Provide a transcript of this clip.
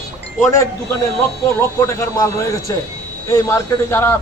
অনেক দোকানে লক্ষ লক্ষ টাকার মাল রয়ে গেছে। এই মার্কেটে যারা।